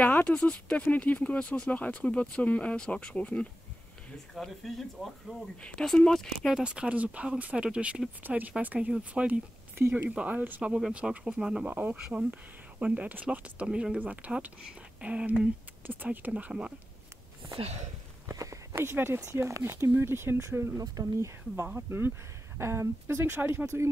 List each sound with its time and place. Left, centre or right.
0.0 s speech: centre
4.4 s speech: centre
6.5 s speech: centre
11.6 s speech: right
18.3 s a sound: right
18.8 s speech: right
20.8 s speech: right